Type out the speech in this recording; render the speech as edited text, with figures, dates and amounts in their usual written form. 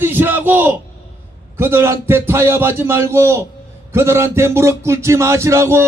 시라고, 그들한테 타협하지 말고 그들한테 무릎 꿇지 마시라고.